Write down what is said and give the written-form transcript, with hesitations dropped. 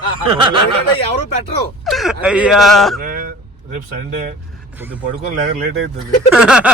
ఎందుకంటే ఎవరు పెట్టరు. అయ్యా. రేపు సండే, కొద్ది పడుకొని లేక లేట్ అవుతుంది.